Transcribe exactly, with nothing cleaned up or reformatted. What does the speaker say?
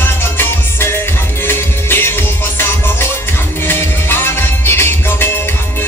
Byose Yehova Sabaoth, Mana Nyiringabo.